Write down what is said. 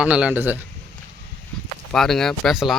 Land sir. பாருங்கள், பேசலாம்.